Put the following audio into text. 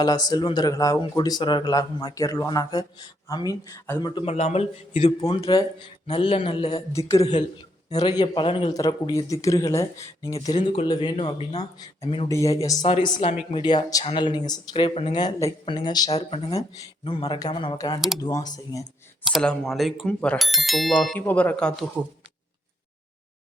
செல்வந்தர்களாகவும் கோடீஸ்வரர்களாகவும் ஆக்கியருள்வானாக. ஆமீன். அது மட்டுமல்லாமல் இது போன்ற நல்ல நல்ல திக்ருகள், நிறைய பலன்கள் தரக்கூடிய திக்ருகளை நீங்கள் தெரிந்து கொள்ள வேண்டும் அப்படின்னா நம்மளுடைய SR Islamic media சேனலை நீங்கள் சப்ஸ்கிரைப் பண்ணுங்கள், லைக் பண்ணுங்கள், ஷேர் பண்ணுங்கள். இன்னும் மறக்காமல் நமக்காண்டி துவா செய்யுங்க. அஸ்ஸலாமு அலைக்கும் வரஹ்மத்துல்லாஹி வபரகாத்துஹு.